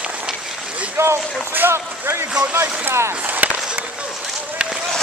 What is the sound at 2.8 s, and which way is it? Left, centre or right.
Speech, right.